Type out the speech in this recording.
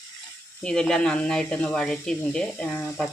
ഇതെല്ലാം നന്നായിട്ടൊന്ന് വഴറ്റി ഇതിന്റെ.